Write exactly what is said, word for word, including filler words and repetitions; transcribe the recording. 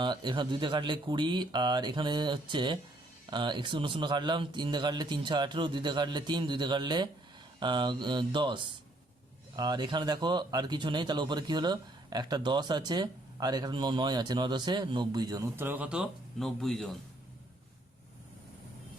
এখানে দুইতে কাটলে কুড়ি, আর এখানে হচ্ছে এক শূন্য শূন্য কাটলাম, তিন দিয়ে কাটলে তিন ছয় আঠেরো, দুই দিয়ে কাটলে তিন, দুই দিয়ে কাটলে দশ। আর এখানে দেখো আর কিছু নেই, তাহলে উপরে কি হলো? একটা দশ আছে আর এখানে নয় আছে, নয় দশে নব্বই জন। উত্তর হবে কত? নব্বই জন।